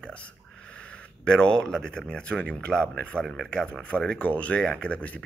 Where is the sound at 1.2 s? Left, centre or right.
Centre.